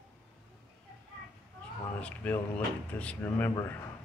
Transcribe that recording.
Just want us to be able to look at this and remember.